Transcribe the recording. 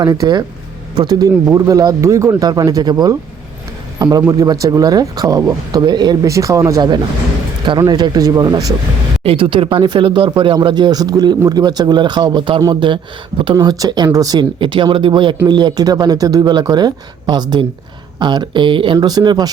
পানিতে প্রতিদিন ভোরবেলা 2 ঘন্টার পানিতে কেবল আমরা মুরগি বাচ্চাগুলারে খাওয়াবো, তবে এর বেশি খাওয়ানো যাবে না, কারণ এটা একটু জীবাণুনাশক। এই তুতের পানি ফেলে দেওয়ার পরে আমরা যে ওষুধগুলি মুরগি বাচ্চাগুলারে খাওয়াবো তার মধ্যে প্রথমে হচ্ছে অ্যান্ড্রোসিন। এটি আমরা দিব 1 মিলি 1 লিটার পানিতে 2 বেলা করে 5 দিন। আর এই অ্যান্ড্রোসিনের